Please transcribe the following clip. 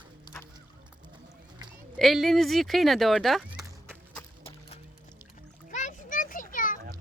Ellerinizi yıkayın hadi orada. Ben şuna çıkacağım.